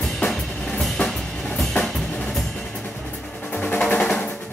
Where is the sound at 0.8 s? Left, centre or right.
Centre.